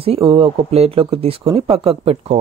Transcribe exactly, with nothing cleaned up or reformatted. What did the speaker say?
ఒక ప్లేట్లోకి తీసుకొని పక్కకు పెట్టుకోవాలి.